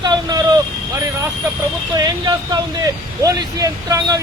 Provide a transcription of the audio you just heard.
ఉన్నారు. మరి రాష్ట్ర ప్రభుత్వం ఏం చేస్తా ఉంది? పోలీసు యంత్రాంగం.